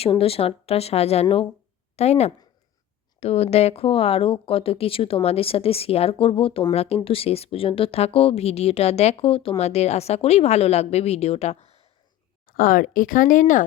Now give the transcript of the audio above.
সুন্দর ষাঁড়টা সাজানো, তাই না? তো দেখো আরও কত কিছু তোমাদের সাথে শেয়ার করব, তোমরা কিন্তু শেষ পর্যন্ত থাকো, ভিডিওটা দেখো, তোমাদের আশা করি ভালো লাগবে ভিডিওটা। আর এখানে না।